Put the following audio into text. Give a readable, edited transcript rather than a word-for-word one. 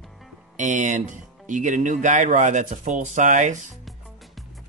And you get a new guide rod that's a full size.